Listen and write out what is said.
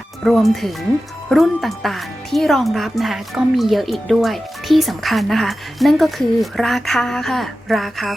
รวมถึงรุ่นต่างๆ ที่รองรับนะคะก็มีเยอะอีกด้วยที่สำคัญนะคะ นั่นก็คือราคาค่ะ ราคา